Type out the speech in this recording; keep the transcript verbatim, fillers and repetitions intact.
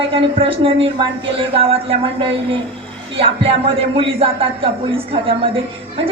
एकाने प्रश्न निर्माण केले गावातल्या मंडळीने की आपल्यामध्ये मुली जातात का पोलीस खात्यामध्ये, म्हणजे.